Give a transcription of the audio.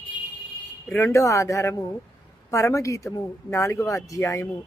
రెండో ఆధారము పరమగీతము 4వ అధ్యాయము.